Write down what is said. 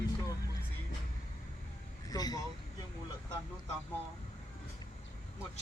Koj kuv txiv, koj vauv yeej mus lawm tag hnub tag hmo, muaj.